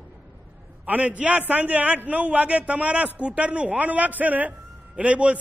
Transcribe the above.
અને જ્યાં સાંજે 8-9 વાગે તમારા સ્કૂટરનું હોર્ન વાગશે ને, એટલે એ બોલશે.